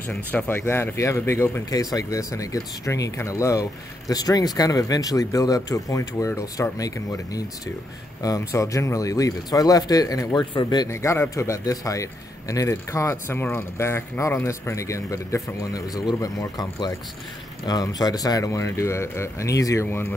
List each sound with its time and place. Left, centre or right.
0.3 s speech: centre